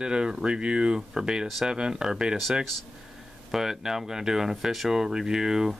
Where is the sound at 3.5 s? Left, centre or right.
Centre.